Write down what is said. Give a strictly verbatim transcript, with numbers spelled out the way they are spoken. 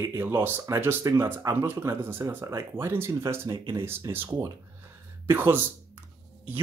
a loss. And I just think that I'm just looking at this and saying, like, why didn't you invest in a, in a, in a squad? Because